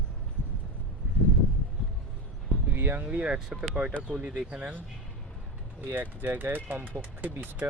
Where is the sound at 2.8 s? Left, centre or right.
Right.